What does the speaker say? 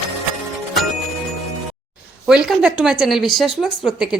Welcome back to my channel Biswas blogs. প্রত্যেকে।